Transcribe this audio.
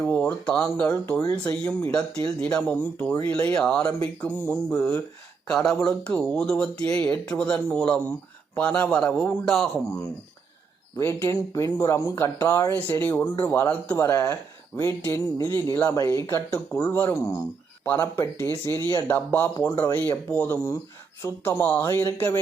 தாங்கள் தொழில் செய்யும் இடத்தில் தினமும் தொழிலை ஆரம்பிக்கும் முன்பு கடவுளுக்கு ஊதுவத்தியை ஏற்றுவதன் மூலம் பணவரவு உண்டாகும். வீட்டின் பின்புறம் கற்றாழை செடி ஒன்று வளர்த்து வர வீட்டின் நிதி நிலைமை கட்டுக்குள் வரும். பணப்பெட்டி, சிறிய டப்பா போன்றவை எப்போதும் சுத்தமாக இருக்க.